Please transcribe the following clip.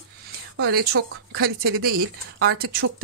Öyle çok kaliteli değil. Artık çok da